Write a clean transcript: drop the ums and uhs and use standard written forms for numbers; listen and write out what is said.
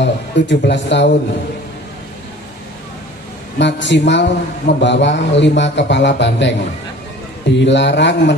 17 tahun, maksimal membawa 5 kepala banteng. Dilarang.